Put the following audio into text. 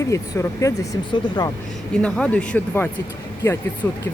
9,45 за 700 грам. І нагадую, що 25%